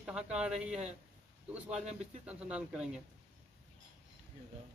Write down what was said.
कहाँ कहाँ रही है, तो उस बारे में विस्तृत अनुसंधान करेंगे।